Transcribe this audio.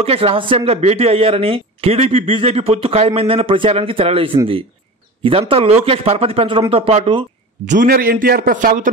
లోకేష్ రహస్యంగా భేటీ అయ్యారని, TDP BJP పొత్తు ఖాయమైందని ప్రచారానికి తెరలేసింది. ఇదంతా లోకేష్ పరపతి పెంచడంతో పాటు జూనియర్ ఎన్టీఆర్ పై సాగుతున్న